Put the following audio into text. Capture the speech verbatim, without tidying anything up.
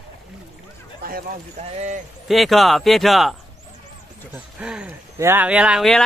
Tahe mau tahe. Piye, Go? Piye, Dok? Piye lang, piye lang, piye.